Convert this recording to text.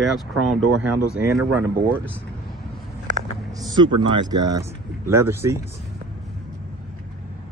Chrome door handles and the running boards. Super nice, guys. Leather seats.